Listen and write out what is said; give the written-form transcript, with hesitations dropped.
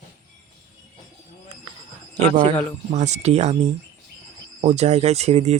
এবার মাছটি আমি ও জায়গায় ছেড়ে দিয়ে।